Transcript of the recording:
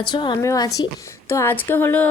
আছো, আমিও আছি। তো আজকে হলো।